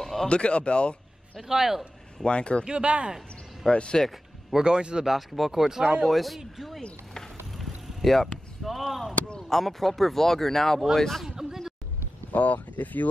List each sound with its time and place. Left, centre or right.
0.0 s a sound: centre
0.3 s a man's voice: left
1.5 s a man's voice: centre
2.2 s speech: left
2.6 s speech: right
3.6 s speech: left
4.6 s speech: right
5.0 s a man's voice: centre
5.6 s a man's voice: centre
6.0 s a man's voice: centre
7.5 s artillery fire: centre
9.5 s speech: centre
11.2 s a sound: centre
12.3 s speech: left